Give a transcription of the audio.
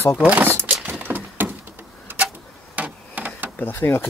Fog lights. But I think I could